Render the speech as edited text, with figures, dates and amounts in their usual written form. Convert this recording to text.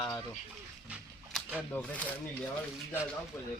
સારું. ડોક્ટર સાહેબની લેવા જવું પડશે.